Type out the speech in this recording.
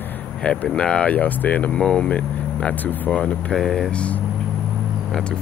Happy now, y'all stay in the moment. Not too far in the past. Not too